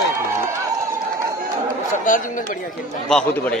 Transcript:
सरदार जी में बढ़िया खेल रहा है। बहुत बढ़िया।